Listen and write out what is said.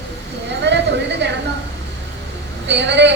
തേവരെ തൊഴുത് കിടന്നു. തേവരെ.